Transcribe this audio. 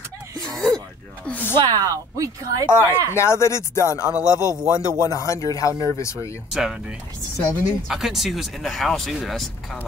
Oh my god. Wow, we got it All right, back. now that it's done, on a level of 1 to 100, how nervous were you? 70. 70? I couldn't see who's in the house either. That's kind of